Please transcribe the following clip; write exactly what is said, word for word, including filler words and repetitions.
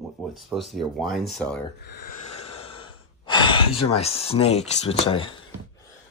What's supposed to be a wine cellar. These are my snakes, which I